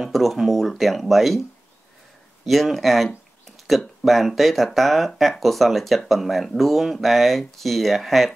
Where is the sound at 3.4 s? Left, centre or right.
Centre.